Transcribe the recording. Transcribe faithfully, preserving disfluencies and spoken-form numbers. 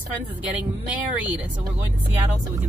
Friends is getting married, so we're going to Seattle so we can